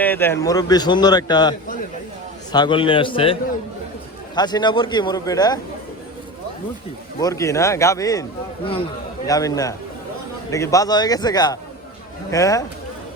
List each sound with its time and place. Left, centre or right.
0.0 s a man's voice: centre
4.4 s a man's voice: centre
7.2 s a man's voice: centre